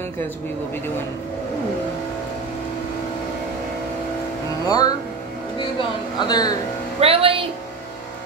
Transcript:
Because we will be doing more reviews on other... Really?